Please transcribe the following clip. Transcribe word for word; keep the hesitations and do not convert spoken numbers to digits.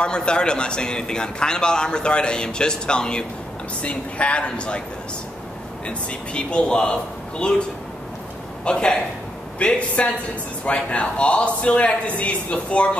Armour Thyroid. I'm not saying anything unkind about Armour Thyroid. I am just telling you I'm seeing patterns like this. And see, people love gluten. Okay, big sentences right now. All celiac disease is a form